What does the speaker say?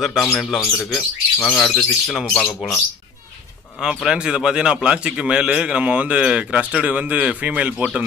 டாமினெண்ட்டில் வந்திருக்கு. வாங்க அடுத்த சிக்ஸ்த்து நம்ம பார்க்க போகலாம். ஃப்ரெண்ட்ஸ், இதை பார்த்தீங்கன்னா பிளாஸ்டிக்கு மேலே நம்ம வந்து கிரஸ்டடு வந்து ஃபீமேல் போட்டிருந்தோம்.